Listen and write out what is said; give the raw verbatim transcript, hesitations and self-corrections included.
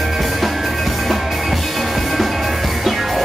(no speech)